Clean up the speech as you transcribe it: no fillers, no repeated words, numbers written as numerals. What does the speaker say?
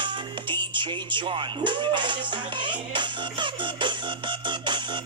DJ John. Party, party.